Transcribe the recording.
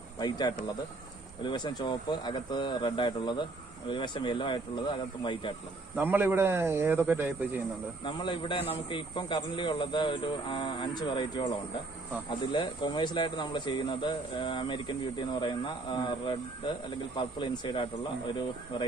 White ആയിട്ടുള്ളത്, ഒരു വശം ചുവപ്പ് അകത്ത് റെഡ് ആയിട്ടുള്ളത്, ഒരു വശം യെല്ലോ ആയിട്ടുള്ളത്, അകത്തും വൈറ്റ് ആയിട്ടുള്ളത്. നമ്മളിവിടെ ഏതൊക്കെ ടൈപ്പ് ചെയ്യുന്നുണ്ട്? നമ്മളിവിടെ നമുക്ക് ഇപ്പം കറന്റ് ഉള്ളത് ഒരു 5 വെറൈറ്റിയോളം ഉണ്ട്. അതിൽ കൊമേഴ്ഷ്യലായിട്ട് നമ്മൾ ചെയ്യുന്നത് അമേരിക്കൻ ബ്യൂട്ടി എന്ന് പറയുന്ന റെഡ് അല്ലെങ്കിൽ പർപ്പിൾ ഇൻസൈഡ് ആയിട്ടുള്ള ഒരു വെറൈറ്റി.